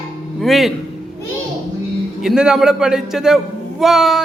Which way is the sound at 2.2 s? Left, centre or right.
Centre.